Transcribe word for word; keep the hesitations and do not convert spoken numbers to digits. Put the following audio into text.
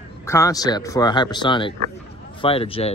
Concept for a hypersonic fighter jet.